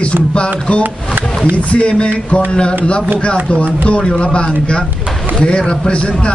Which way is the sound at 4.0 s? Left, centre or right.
Left.